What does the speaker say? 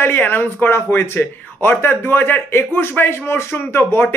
Announce করা হয়েছে। অর্থাৎ 2021-22 মরশুম তো বটে।